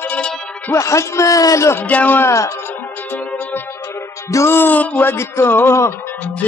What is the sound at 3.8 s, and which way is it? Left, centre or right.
Music, left.